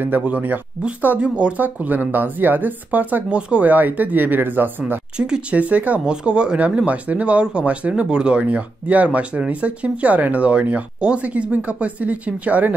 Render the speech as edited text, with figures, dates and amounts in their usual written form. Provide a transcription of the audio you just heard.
Bulunuyor. Bu stadyum ortak kullanımdan ziyade Spartak Moskova'ya ait de diyebiliriz aslında. Çünkü CSKA Moskova önemli maçlarını ve Avrupa maçlarını burada oynuyor. Diğer maçlarını ise Khimki Arena'da oynuyor. 18.000 kapasiteli Khimki Arena.